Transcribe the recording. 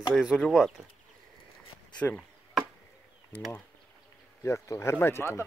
Заізолювати. Цим. Ну, як то, герметиком.